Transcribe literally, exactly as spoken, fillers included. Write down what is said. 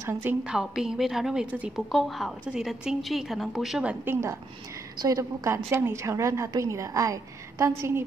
曾经逃避，因为他认为自己不够好，自己的经济可能不是稳定的，所以都不敢向你承认他对你的爱。但请你。